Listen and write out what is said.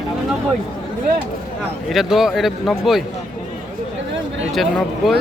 এটা 90, এটা 90।